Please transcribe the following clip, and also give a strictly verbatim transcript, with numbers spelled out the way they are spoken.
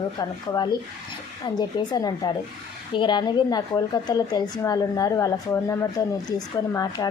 కనుక్కోవాలి అని చెప్పేసి అని అంటాడు. ఇక రణవీర్, నా కోల్కతాలో తెలిసిన వాళ్ళు ఉన్నారు, వాళ్ళ ఫోన్ నెంబర్తో నేను తీసుకొని మాట్లాడు.